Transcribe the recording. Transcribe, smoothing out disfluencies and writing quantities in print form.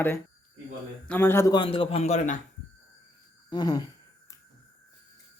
কি বলে? আমার সাধু কখন থেকে ফোন করে না। হুম।